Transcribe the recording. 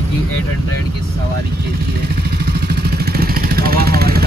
की 800 की सवारी कैसी है, हवा हवाई।